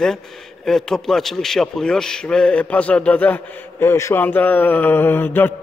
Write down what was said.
Evet, toplu açılış yapılıyor ve pazarda da şu anda 4.